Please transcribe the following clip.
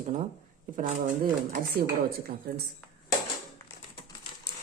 இப்போ நாம் வந்து அரிசியை ஊற வச்சுக்கலாம் ஃப்ரெண்ட்ஸ்.